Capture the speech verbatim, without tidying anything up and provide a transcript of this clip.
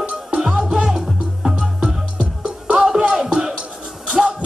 Okay. Okay. Yo.